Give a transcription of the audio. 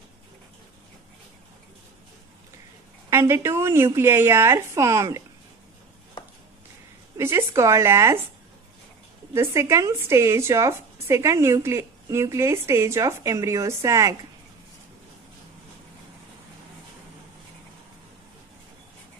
And the two nuclei are formed, which is called as the second nuclei stage of embryo sac.